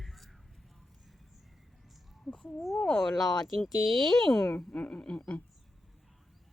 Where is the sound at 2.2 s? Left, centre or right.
Left.